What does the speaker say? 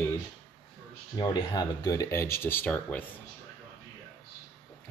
You already have a good edge to start with.